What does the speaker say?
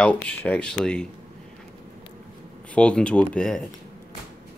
Couch actually folds into a bed.